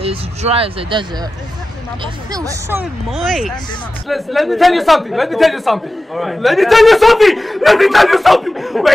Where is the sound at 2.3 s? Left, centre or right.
Centre.